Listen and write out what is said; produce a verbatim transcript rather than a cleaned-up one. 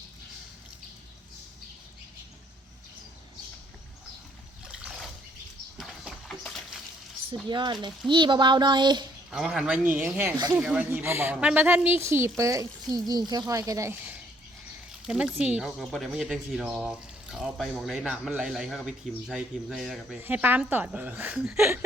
สุดยอดเลย ยี่เบาๆหน่อย เอามาหันว่าหยีแห้งๆบัดนี้ก็ว่าหยีเบาๆหน่อย มันมาท่านมีขี่เปอะขี่ยิงค่อยๆก็ได้เดี๋ยวมันสี เขาก็บ่ได้มาเฮ็ดจังซี่ดอก เขาเอาไปหม่องใดน้ำมันไหลๆเขาก็ไปทิ่มใส่ทิ่มใส่แล้วก็ไป ให้ปาล์มตอดบ่ เออ